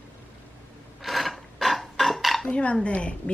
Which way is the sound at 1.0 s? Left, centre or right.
Centre.